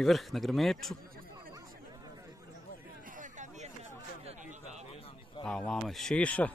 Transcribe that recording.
Vrh na Grmeču. A vama je šiša.